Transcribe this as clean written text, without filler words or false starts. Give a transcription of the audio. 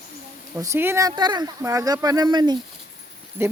O sige na, tara. Maaga pa naman eh.